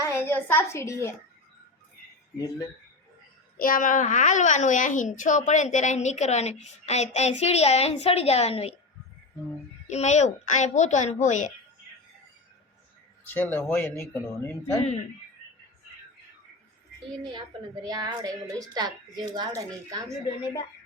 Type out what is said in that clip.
આ જો સાપ સીડી છે. એટલે? એ આમાં હાલવાનું હોય, અહીં છ પડે ને ત્યારે અહીં નીકળવાનું. અહીં સીડી આવે, અહીં સડી જવાનું હોય. એમાં એવું અહીં પહોંચવાનું હોય. છેલ્લે હોય નીકળવાનું એમ થાય. હમ. એ નહીં, આપણને ઘરે આ આવડે, ઓલો સ્ટાફ જેવું આવડે ને એ કામ. લૂડો ને બા.